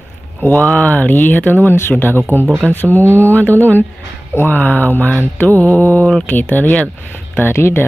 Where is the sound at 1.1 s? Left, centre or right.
Left.